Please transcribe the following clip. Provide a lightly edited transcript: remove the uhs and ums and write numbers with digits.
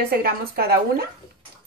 13 gramos cada una.